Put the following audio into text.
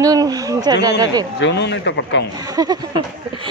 जुनून चढ़ जाता फिर। जुनून ही तो पक्का हूँ।